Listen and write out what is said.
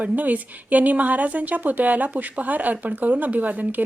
फडणवीस यांनी महाराजांच्या पुतळ्याला पुष्पहार अर्पण करून अभिवादन केलं.